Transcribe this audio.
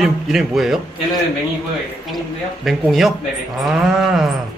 이름이 뭐예요? 얘는 맹이고요, 얘는 꽁인데요. 맹꽁이요? 네, 맹꽁이. 아.